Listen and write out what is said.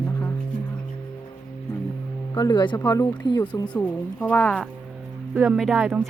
นะคะนี่ค่ะ นั่นก็เหลือเฉพาะลูกที่อยู่สูงๆ เพราะว่า เอื้อมไม่ได้ต้อง